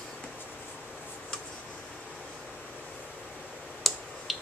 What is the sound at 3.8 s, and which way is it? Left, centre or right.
Clicking, centre.